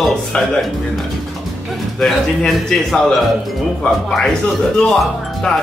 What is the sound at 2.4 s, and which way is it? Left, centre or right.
Music, centre.